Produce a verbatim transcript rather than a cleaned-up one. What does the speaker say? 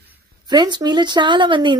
Friends, మీలో చాలా మంది.